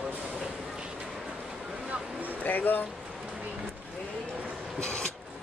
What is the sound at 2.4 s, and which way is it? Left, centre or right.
Speech, left.